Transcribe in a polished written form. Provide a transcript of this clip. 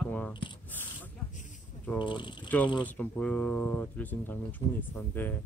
동안 좀 득점으로서 좀 보여드릴 수 있는 장면이 충분히 있었는데.